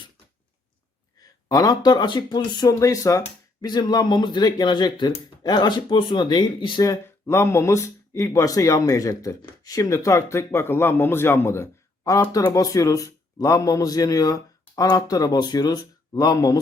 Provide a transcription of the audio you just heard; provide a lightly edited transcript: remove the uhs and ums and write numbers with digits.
Anahtar açık pozisyondaysa bizim lambamız direkt yanacaktır. Eğer açık pozisyonda değil ise lambamız ilk başta yanmayacaktır. Şimdi taktık. Bakın lambamız yanmadı. Anahtara basıyoruz. Lambamız yanıyor. Anahtara basıyoruz. Lambamız